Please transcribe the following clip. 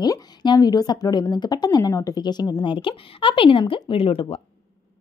ഞാൻ videos upload ചെയ്യുമ്പോൾ നിങ്ങൾക്ക് പെട്ടെന്ന് തന്നെ നോട്ടിഫിക്കേഷൻ കിട്ടുന്നതായിരിക്കും. അപ്പോൾ ഇനി നമുക്ക് വീഡിയോയിലോട്ട് പോകാം.